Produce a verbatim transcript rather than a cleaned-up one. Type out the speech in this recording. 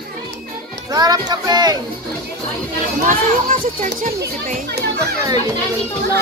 Sarap kape! Sumasayo nga sa church yan, si Pay. Di ba si Arlene?